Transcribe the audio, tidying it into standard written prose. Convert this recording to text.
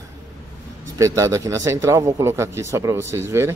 Espetado aqui na central, vou colocar aqui só para vocês verem.